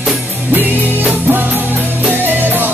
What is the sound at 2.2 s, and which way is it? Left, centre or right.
Music, right.